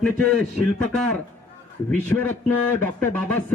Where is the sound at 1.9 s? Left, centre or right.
Centre.